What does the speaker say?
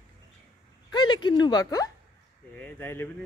कहिले किन्नु भएको? ए जहिले पनि।